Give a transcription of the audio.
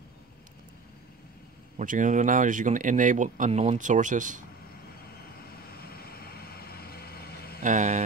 What you're going to do now is you're going to enable unknown sources. And